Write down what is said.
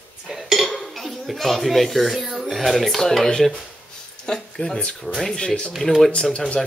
It's good. The coffee maker had an explosion. Goodness gracious. You know what? Sometimes I